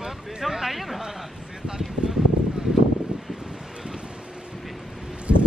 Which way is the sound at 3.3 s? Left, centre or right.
Right.